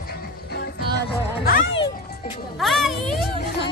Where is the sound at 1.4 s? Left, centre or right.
Left.